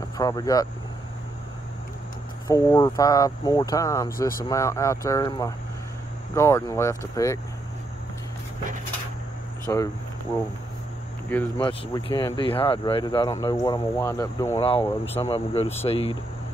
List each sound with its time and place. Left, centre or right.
0.2 s speech: centre
2.4 s speech: centre
9.7 s speech: centre
11.2 s speech: centre